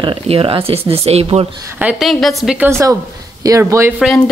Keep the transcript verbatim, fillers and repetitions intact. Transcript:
Your ass is disabled. I think that's because of your boyfriend.